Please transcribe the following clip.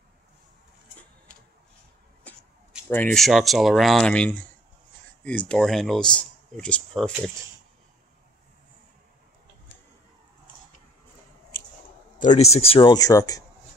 Brand new shocks all around. I mean, these door handles, they're just perfect. 36-year-old truck.